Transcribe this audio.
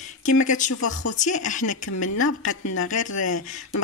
كما كتشوفوا اخوتي إحنا كملنا، بقات لنا غير.